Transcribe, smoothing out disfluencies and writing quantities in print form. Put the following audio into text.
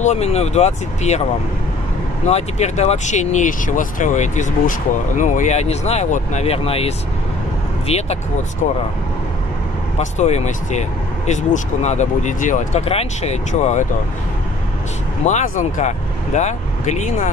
Соломенную в 21-м. Ну а теперь-то вообще не из чего строить избушку. Ну, я не знаю, вот, наверное, из веток вот скоро по стоимости избушку надо будет делать. Как раньше, что это, мазанка, да, глина.